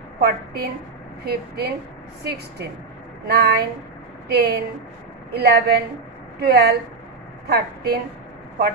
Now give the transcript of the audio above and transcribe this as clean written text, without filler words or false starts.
14, 15, 16, 9, 10, 11, 12, 13, 14।